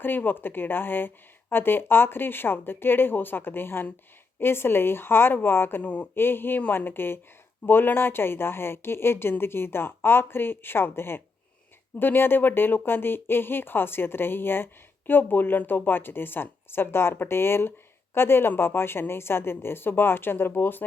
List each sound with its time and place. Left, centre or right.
0.0 s speech: left
5.8 s a sound: centre
6.1 s speech: left